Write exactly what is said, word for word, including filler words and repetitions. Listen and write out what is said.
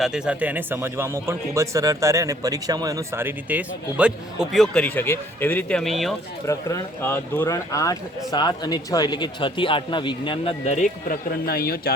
સાથે સાથે એને સમજવામાં પણ ખૂબ જ સરળતા રહે અને પરીક્ષામાં એનો સારી રીતે ખૂબ જ ઉપયોગ કરી શકે. એવી રીતે અમે અહીંયા પ્રકરણ અ, ધોરણ આઠ, સાત અને છ, એટલે કે છ થી આઠના વિજ્ઞાનના દરેક પ્રકરણના અહીંયા ચાર.